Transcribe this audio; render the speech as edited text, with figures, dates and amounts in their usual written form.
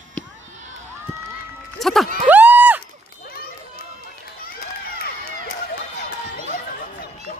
찼다. 와!